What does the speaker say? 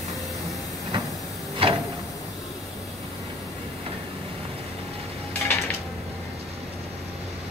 (no speech)